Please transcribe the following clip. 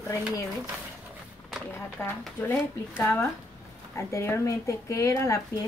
Relieve, que es acá. Yo les explicaba anteriormente qué era la pieza.